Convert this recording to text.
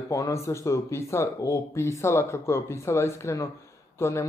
Po onom sve što je opisala, kako je opisala iskreno, to ne.